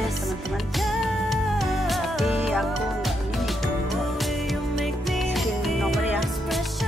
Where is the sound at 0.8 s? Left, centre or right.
Centre.